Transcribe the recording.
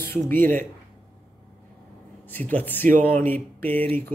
Subire situazioni pericolose.